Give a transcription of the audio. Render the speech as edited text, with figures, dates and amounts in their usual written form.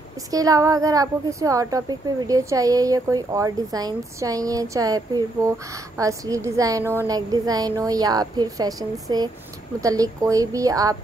इसके अलावा अगर आपको किसी और टॉपिक पे वीडियो चाहिए या कोई और डिज़ाइंस चाहिए, चाहे फिर वो स्लीव डिज़ाइन हो, नेक डिज़ाइन हो या फिर फैशन से मुतल्लिक कोई भी आप।